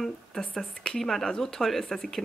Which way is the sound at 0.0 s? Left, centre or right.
Centre.